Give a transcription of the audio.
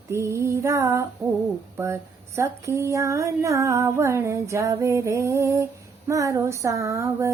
તીરા ઉપર સખિયા નાવણ જાવે રે, મારો સાવરિયો.